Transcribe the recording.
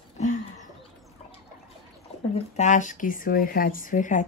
Wtedy ptaszki słychać.